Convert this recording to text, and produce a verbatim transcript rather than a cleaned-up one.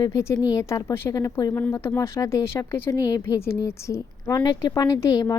ভেজে নিয়ে তারপর সেখানে পরিমাণ মতো মশলা দিয়ে সব কিছু নিয়ে ভেজে নিয়েছি। অন্য একটি পানি দিয়ে।